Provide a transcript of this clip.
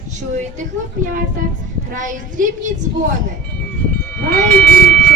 Чуєте, хлоп'ята, грають срібні дзвони. Грають.